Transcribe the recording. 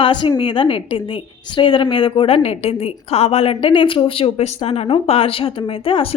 కాశీ మీద నెట్టింది, శ్రీధర్ మీద కూడా నెట్టింది. కావాలంటే నేను ప్రూఫ్ చూపిస్తాను. పారిజాతం అయితే అసలు.